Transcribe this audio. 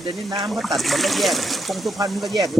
เดี๋ยวนี้น้ำเขาตัดหมดแล้วแยกคงสุพรรณก็แยก